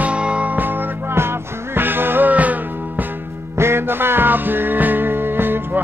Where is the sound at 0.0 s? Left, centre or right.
Centre.